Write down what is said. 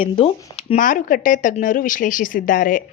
ಎಂದು ಮಾರುಕಟ್ಟೆ ತಜ್ಞರು ವಿಶ್ಲೇಷಿಸಿದ್ದಾರೆ.